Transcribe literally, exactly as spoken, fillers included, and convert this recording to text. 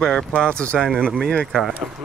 Platen zijn in Amerika.